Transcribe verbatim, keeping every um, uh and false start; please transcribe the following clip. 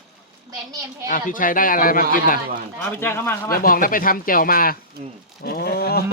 แบรนด์เนมแท้ อ่ะพี่ชัยได้อะไรมากินอ่ะ มาพี่แจ๊คเข้ามาเข้ามา อย่าบอกนะไปทำแจ่วมา โอ้